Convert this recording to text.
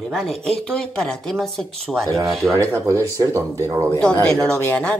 ¿Vale? Esto es para temas sexuales. En la naturaleza puede ser donde no lo vea nadie. Donde no lo vea nadie.